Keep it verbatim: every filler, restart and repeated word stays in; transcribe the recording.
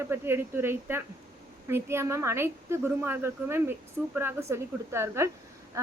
பற்றி எடுத்துரைத்த நித்யா மேம் அனைத்து குருமார்களுக்குமே சூப்பராக சொல்லிக் கொடுத்தார்கள்.